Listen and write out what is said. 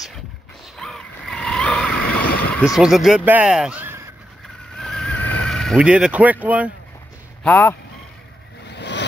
This was a good bash. We did a quick one. Huh?